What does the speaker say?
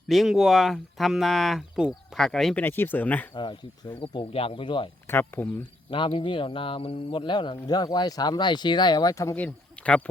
เลี้ยงวัวทำนาปลูกผักอะไรนี่เป็นอาชีพเสริมนะ เอออาชีพเสริมก็ปลูกยางไปด้วย ครับผม นาไม่มีหรอกนามันหมดแล้วนะเหลือไว้3 ไร่ 4 ไร่เอาไว้ทำกิน ครับ